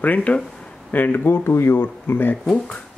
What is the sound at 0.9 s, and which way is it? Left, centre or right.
Speech, left.